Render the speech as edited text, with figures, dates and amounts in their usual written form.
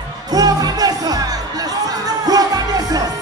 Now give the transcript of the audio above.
Go over there, sir. Go over there, sir.